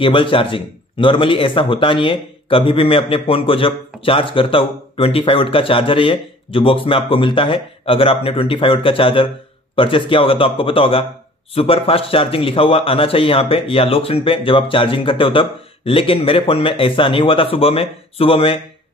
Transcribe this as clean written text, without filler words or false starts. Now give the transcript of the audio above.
Cable charging. Normally ऐसा होता नहीं है, कभी भी मैं अपने फोन को जब चार्ज करता हूँ, 25 वाट का चार्जर है ये जो बॉक्स में आपको मिलता है। अगर आपने 25 वाट का चार्जर परचेस किया होगा तो आपको पता होगा super fast charging लिखा हुआ आना चाहिए यहाँ पे या लॉक स्क्रीन पे जब आप चार्जिंग करते हो तब। लेकिन मेरे फोन में ऐसा नहीं हुआ था। सुबह में।